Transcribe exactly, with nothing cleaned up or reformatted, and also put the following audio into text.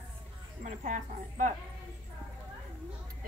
I'm gonna pass on it, but.